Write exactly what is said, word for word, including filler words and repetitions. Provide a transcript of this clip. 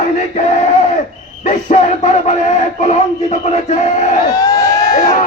বাহিনীকে বিশ্বের দরবারে কলঙ্কিত করেছে। এরা।